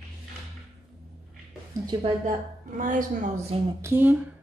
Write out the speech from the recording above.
A gente vai dar mais um nozinho aqui.